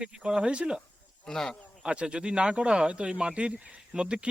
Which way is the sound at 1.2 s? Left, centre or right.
Centre.